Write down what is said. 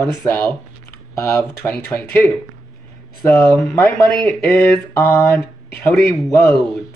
In a Cell of 2022. So my money is on Cody Rhodes.